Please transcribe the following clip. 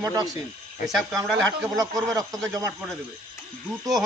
Haemotoxin এসব কামড়ালে হার্টকে block করবে, রক্তকে জমাট করে দেবে দ্রুত।